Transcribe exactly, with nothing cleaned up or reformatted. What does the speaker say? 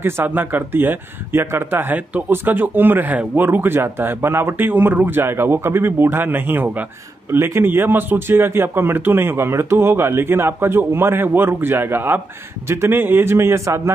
की साधना करती है या करता है तो उसका जो उम्र है वो रुक जाता है, बनावटी उम्र रुक जाएगा, वो कभी भी बूढ़ा नहीं होगा। लेकिन यह मत सोचिएगा कि आपका मृत्यु नहीं होगा, मृत्यु होगा, लेकिन आपका जो उम्र है वो रुक जाएगा। आप जितने एज में यह साधना।